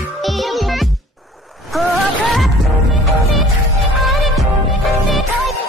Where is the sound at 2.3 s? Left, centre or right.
Centre.